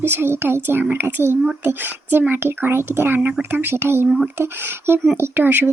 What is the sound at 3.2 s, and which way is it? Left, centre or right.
Speech, right.